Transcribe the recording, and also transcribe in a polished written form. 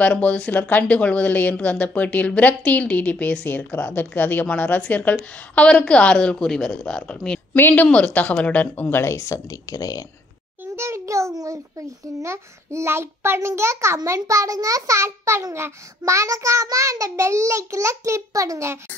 வரும்போது சிலர் கண்டுகொள்வதில்லை என்று அந்த பேட்டியில் விரக்தியில் டிடி பேசியிருக்கிறார். அதற்கு அதிகமான ரசிகர்கள் அவருக்கு ஆறுதல் கூறி வருகிறார்கள். மீண்டும் ஒரு தகவலுடன் உங்களை சந்திக்கிறேன். இந்த வீடியோ உங்களுக்கு பிடிச்சிருந்தா லைக் பண்ணுங்க, கமெண்ட் பண்ணுங்க, ஷேர் பண்ணுங்க. மறக்காம அந்த பெல் ஐக்கனை கிளிக் பண்ணுங்க.